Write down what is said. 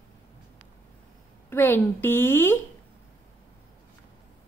20.